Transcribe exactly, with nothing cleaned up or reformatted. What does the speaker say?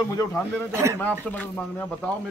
मुझे उठान देना चाहते हो, मैं आपसे मदद मांगने आया, बताओ।